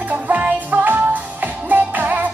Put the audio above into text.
Like a rifle. 내 거야.